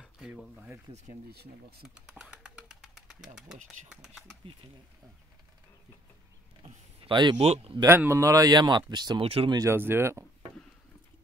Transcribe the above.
Eyvallah. Herkes kendi içine baksın. Ya boş çıkma işte. Bir tane. Ha. Dayı bu ben bunlara yem atmıştım uçurmayacağız diye.